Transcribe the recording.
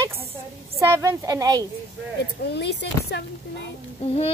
6th, 7th, and 8th. It's only 6th, 7th, and 8th? Mm-hmm.